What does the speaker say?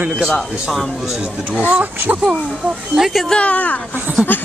Look at that palm. This is the dwarf section. Look at that!